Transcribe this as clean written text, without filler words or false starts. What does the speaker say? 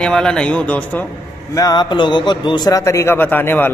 वाला नहीं हूँ दोस्तों, मैं आप लोगों को दूसरा तरीका बताने वाला।